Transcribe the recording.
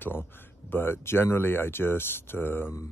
But generally I just